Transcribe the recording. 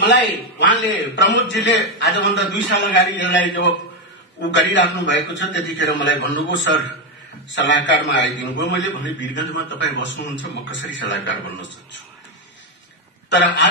मलाई उहाँले प्रमोदजीले आजभन्दा 2 साल अगाडि यसलाई जब ऊ गरिराख्नु भएको छ त्यतिखेर मलाई भन्नुभयो, सर सल्लाहकारमा आइदिनु भयो। मैले भने वीरगञ्जमा तपाईँ बस्नुहुन्छ, म कसरी सल्लाहकार बन्न सक्छु? तर।